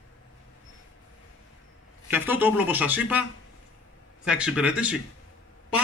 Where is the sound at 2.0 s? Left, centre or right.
Centre.